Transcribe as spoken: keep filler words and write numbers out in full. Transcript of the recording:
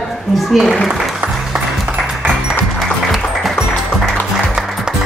Insieme.